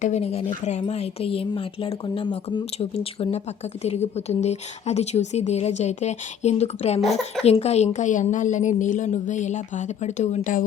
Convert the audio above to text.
వినగానే ప్రేమ అయితే ఏం మాట్లాడకుండా ముఖం చూపించకుండా పక్కకు తిరిగిపోతుంది. అది చూసి ధీరజ్ అయితే, ఎందుకు ప్రేమ, ఇంకా ఇంకా ఎన్నాళ్ళని నీలో నువ్వే ఇలా బాధపడుతూ ఉంటావు?